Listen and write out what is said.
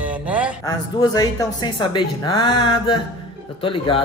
É, né? As duas aí estão sem saber de nada. Eu tô ligado.